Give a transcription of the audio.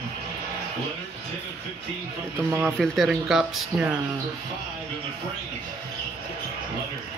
Itong mga filtering cups niya.